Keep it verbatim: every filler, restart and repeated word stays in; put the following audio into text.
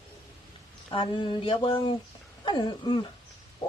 อันเดี๋ยวเบิ่งมันอืม